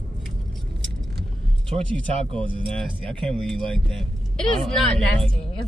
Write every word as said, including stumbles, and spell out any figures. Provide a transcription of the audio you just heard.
Torchy Tacos is nasty. I can't believe you like that. It is not nasty. Like it.